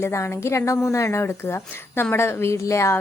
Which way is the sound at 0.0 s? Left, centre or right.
Left.